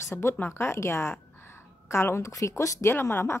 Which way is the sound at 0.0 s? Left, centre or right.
Left.